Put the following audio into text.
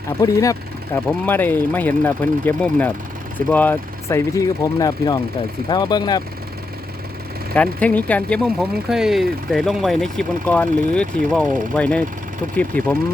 พอดีนะครับกับผมมาได้มาเห็นนะเพิ่นเก็บมุมนะครับสิบ่ใส่วิธีกับผมนะครับพี่น้องก็สิพามาเบิ่งนะครับ การเทคนิคการเก็บมุมผมเคยได้ลงไว้ในคลิปก่อนๆหรือที่เว้าไว้ในทุกคลิปที่ผม